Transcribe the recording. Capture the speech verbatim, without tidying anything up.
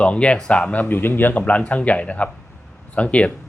สอง แยก สาม นะครับ อยู่เยื้องๆกับร้านช่างใหญ่นะครับ สังเกต